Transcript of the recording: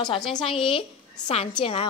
多少件上衣？三件。来。